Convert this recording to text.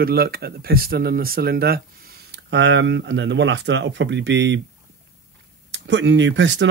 Good look at the piston and the cylinder. And then the one after that will probably be putting a new piston